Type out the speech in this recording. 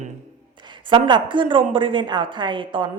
สำหรับคลื่นลมบริเวณอ่าวไทยตอน